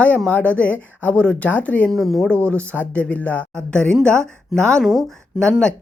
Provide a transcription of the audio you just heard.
ಮಾಡದೆ ಅವರು ಜಾತ್ರೆಯನ್ನು ನೋಡಲು ಸಾಧ್ಯವಿಲ್ಲ. ಆದ್ದರಿಂದ ನಾನು ನನ್ನ.